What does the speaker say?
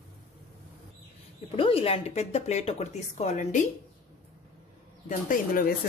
ఇప్పుడు ఇలాంటి పెద్ద ప్లేట్ ఒకటి తీసుకోవాలండి. ఇదంతా ఇందులో వేసే.